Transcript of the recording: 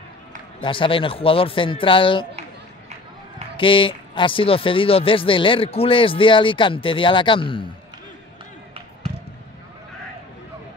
Ya saben, el jugador central que ha sido cedido desde el Hércules de Alicante, de Alacant.